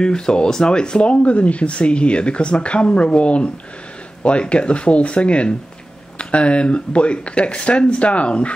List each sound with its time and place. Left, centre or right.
0.0 s speech: left